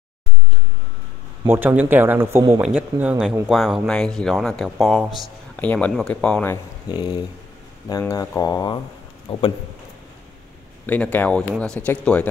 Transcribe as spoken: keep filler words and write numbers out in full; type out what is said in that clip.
Một trong những kèo đang được FOMO mạnh nhất ngày hôm qua và hôm nay thì đó là kèo Paws. Anh em ấn vào cái Paws này thì đang có open. Đây là kèo chúng ta sẽ check tuổi.